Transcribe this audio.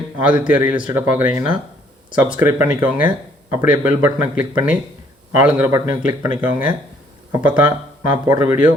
Aditya real எஸ்டேட்டை பார்க்குறீங்கன்னா subscribe பண்ணிக்கோங்க. அப்படியே பெல் பட்டனை கிளிக் பண்ணி ஆளுங்கிற பட்டனையும் கிளிக் பண்ணிக்கோங்க. அப்போ தான் நான் போடுற வீடியோ.